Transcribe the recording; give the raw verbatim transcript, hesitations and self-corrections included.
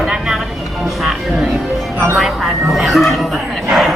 ด้านหน้าก็จะเห็นองค์พระเลยมาไหว้พระก็แบบก็เปิด